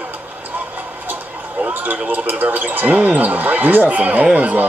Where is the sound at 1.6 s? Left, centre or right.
Right.